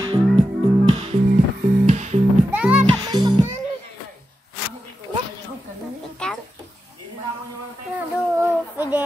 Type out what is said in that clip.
Udahlah teman-teman. Udah, matikan. Aduh, video.